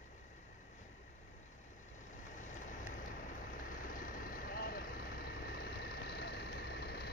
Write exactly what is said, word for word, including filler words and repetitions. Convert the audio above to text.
Got it.